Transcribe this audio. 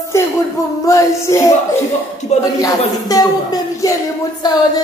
5 goud pou m manje. Ki bò Dominiken pral jwenn Se ou menm Kelly moun sa yo.